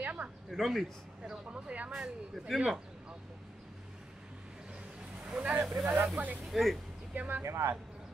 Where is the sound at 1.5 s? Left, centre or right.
Right.